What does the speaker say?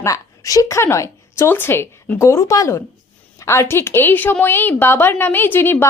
না, শিক্ষা নয়, চলছে গরু পালন। আর ঠিক এই সময়েই বাবার নামে যিনি।